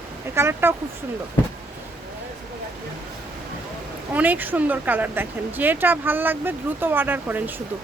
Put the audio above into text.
এই কালারটাও খুব সুন্দর, অনেক সুন্দর কালার দেখেন। যেটা ভাল লাগবে দ্রুত অর্ডার করেন শুধু।